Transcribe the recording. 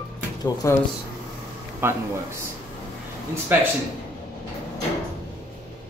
Door closed, button works. Inspection.